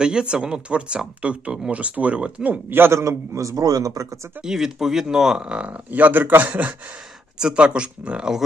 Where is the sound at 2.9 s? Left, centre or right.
Right.